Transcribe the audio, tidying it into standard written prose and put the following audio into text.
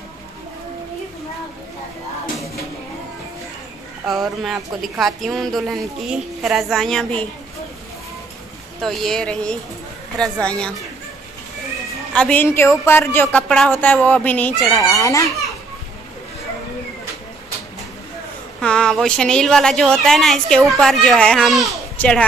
और मैं आपको दिखाती हूँ दुल्हन की रज़ाइयाँ भी। तो ये रही रज़ाइयाँ। अभी इनके ऊपर जो कपड़ा होता है वो अभी नहीं चढ़ाया है ना। हाँ, वो शनील वाला जो होता है ना, इसके ऊपर जो है हम चढ़ा।